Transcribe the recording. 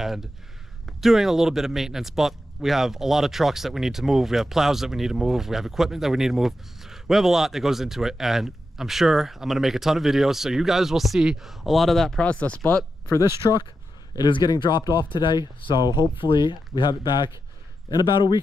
And doing a little bit of maintenance, but we have a lot of trucks that we need to move. We have plows that we need to move. We have equipment that we need to move. We have a lot that goes into it, and I'm sure I'm going to make a ton of videos, so you guys will see a lot of that process. But for this truck, it is getting dropped off today, so hopefully we have it back in about a week.